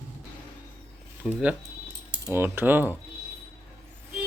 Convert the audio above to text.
পূজা, ওঠো।